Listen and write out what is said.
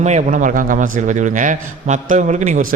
உண்மை அப்படின்னா மறக்காம கமெண்ட்ஸில் பதிவிடுங்க. மற்றவங்களுக்கு நீங்கள் ஒரு